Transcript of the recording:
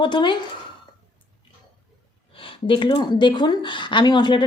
প্রথমে। দেখুন আমি মশলাটা।